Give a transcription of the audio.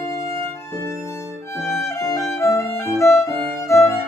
(no speech)